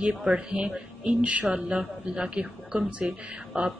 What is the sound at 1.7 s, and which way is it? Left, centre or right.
A woman's voice, right.